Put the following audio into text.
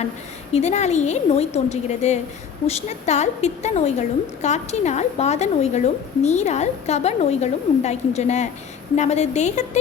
இதனாலேயே நோய் தோன்றுகிறது. உஷ்ணத்தால் பித்த நோய்களும், காற்றினால் வாத நோய்களும், நீரால் கப நோய்களும் உண்டாகின்றன. நமது தேகத்தை